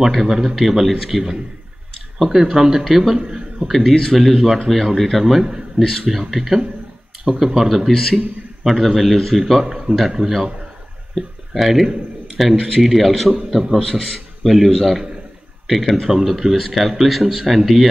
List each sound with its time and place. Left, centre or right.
0.0 s speech: centre
3.2 s a man's voice: centre
3.6 s speech: centre
9.5 s speech: centre
13.7 s speech: centre